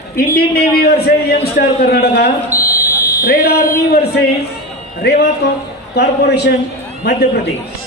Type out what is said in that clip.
Indian Navy versus Young Star Karnataka, Red Army versus Rewa Corporation Madhya Pradesh.